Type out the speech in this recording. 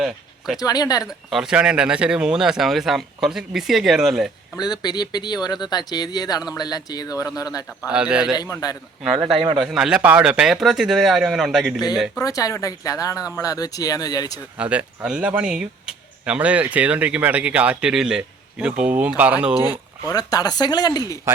കുറച്ച് പണിയുണ്ടായിരുന്നു. കുറച്ച് പണിയുണ്ട്. എന്നാ ശരി, 3 ദിവസം നമുക്ക് കുറച്ച് ബിസിയൊക്കെ ആയിരുന്നല്ലേ? നമ്മളിത് പെരിയ പെരിയ ഓരോന്ന് ചെയ്ത് ചെയ്താണ് നമ്മളെല്ലാം ചെയ്ത് ഓരോന്നോരോന്നായിട്ട്. അപ്പൊ ടൈം ഉണ്ടായിരുന്നു. നല്ല ടൈം ആട്ടോ. പക്ഷെ നല്ല പാട്. പേപ്പർ വെച്ച് ഇതുവരെ ആരും അങ്ങനെ ഉണ്ടാക്കിയിട്ടില്ലേ? പേപ്പർ വെച്ച് ആരും ഉണ്ടാക്കിയിട്ടില്ല. അതാണ് നമ്മൾ അത് വെച്ച് ചെയ്യാന്ന് വിചാരിച്ചത്. അതെ, നല്ല പണി. നമ്മള് ചെയ്തോണ്ടിരിക്കുമ്പോ ഇടയ്ക്ക് കാറ്റ് വരില്ലേ, ഇത് പോവും പറന്നു പോവും. ഓരോ തടസ്സങ്ങൾ കണ്ടില്ലേ?